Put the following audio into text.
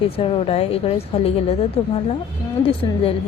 Road आहे. इकडेच खाली गेलं तर तुम्हाला दिसून जाईल.